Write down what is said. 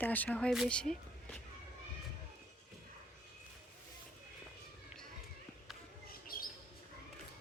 আসা হয় বেশি।